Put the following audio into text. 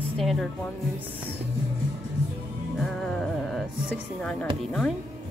Standard ones, $69.99.